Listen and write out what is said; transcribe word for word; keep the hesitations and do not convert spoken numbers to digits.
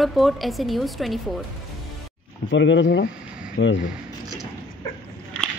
Report S A News twenty four. ऊपर करो थोड़ा, बस बस।